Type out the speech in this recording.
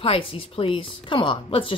Pisces, please. Come on, let's just